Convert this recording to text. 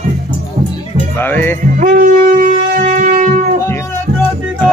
भावे।